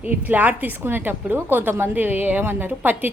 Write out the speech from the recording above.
ఈ ఫ్లాట్ తీసుకునేటప్పుడు కొంతమంది ఏమన్నారు, పట్టి.